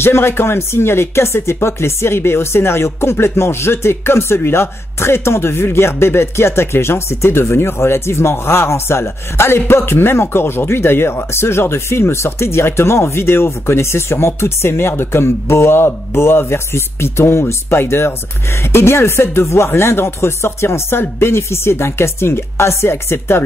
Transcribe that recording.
J'aimerais quand même signaler qu'à cette époque, les séries B au scénario complètement jeté comme celui-là, traitant de vulgaires bébêtes qui attaquent les gens, c'était devenu relativement rare en salle. À l'époque, même encore aujourd'hui d'ailleurs, ce genre de film sortait directement en vidéo. Vous connaissez sûrement toutes ces merdes comme Boa, Boa versus Python, Spiders. Eh bien, le fait de voir l'un d'entre eux sortir en salle, bénéficier d'un casting assez acceptable.